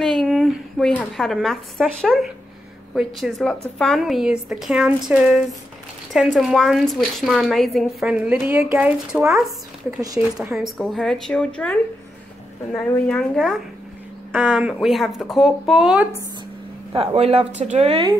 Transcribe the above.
We have had a math session, which is lots of fun. We used the counters, tens and ones, which my amazing friend Lydia gave to us because she used to homeschool her children when they were younger. We have the cork boards that we love to do.